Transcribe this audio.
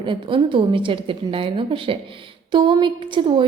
ഒന്ന് തൂമിച്ചെടുത്തിട്ടുണ്ടായിരുന്നു. പക്ഷേ തൂമിച്ചത്.